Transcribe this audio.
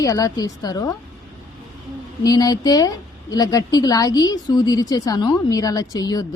ఎలా తీస్తారో. నేనైతే ఇలా గట్టిగా లాగి సూది ఇరిచేసాను, మీరు అలా చెయ్యొద్దు.